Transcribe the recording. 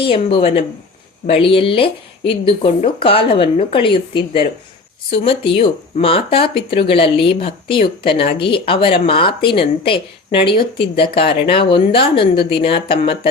ಎಂಬುವನ ಬಳಿಯಲ್ಲೇ ಇದ್ದುಕೊಂಡು ಕಾಲವನ್ನು ಕಳೆಯುತ್ತಿದ್ದರು. ಸುಮತಿಯು ಮಾತಾಪಿತೃಗಳಲ್ಲಿ ಭಕ್ತಿಯುಕ್ತನಾಗಿ ಅವರ ಮಾತಿನಂತೆ ನಡೆಯುತ್ತಿದ್ದ ಕಾರಣ ಒಂದಾನೊಂದು ದಿನ ತಮ್ಮ